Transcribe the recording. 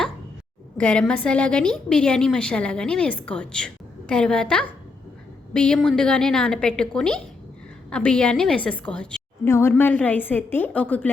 గరం మసాలా కానీ బిర్యానీ మసాలా కానీ వేసుకోవచ్చు. తర్వాత బియ్యం ముందుగానే నానపెట్టుకుని ఆ బియ్యాన్ని వేసేసుకోవచ్చు. నార్మల్ రైస్ అయితే ఒక